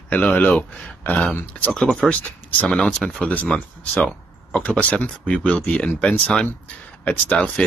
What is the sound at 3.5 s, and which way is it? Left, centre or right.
Speech, left.